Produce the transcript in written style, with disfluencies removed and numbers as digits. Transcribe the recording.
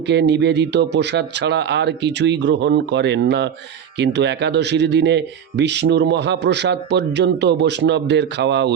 নিবেদিত প্রসাদ ছাড়া আর কিছুই গ্রহণ করেন না। কিন্তু একাদশীর দিনে বিষ্ণুর মহাপ্রসাদ পর্যন্ত বৈষ্ণবদের খাওয়া।